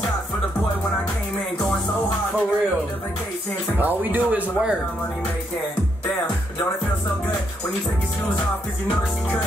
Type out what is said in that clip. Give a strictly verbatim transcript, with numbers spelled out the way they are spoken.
For the boy when I came in, going so hard. For real. All we do is work. Money making. Damn, don't it feel so good when you take your shoes off? Cause you know that you could.